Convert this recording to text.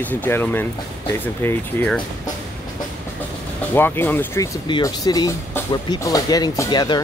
Ladies and gentlemen, Jason Page here, walking on the streets of New York City where people are getting together.